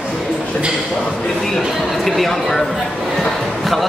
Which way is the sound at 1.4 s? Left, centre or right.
Centre.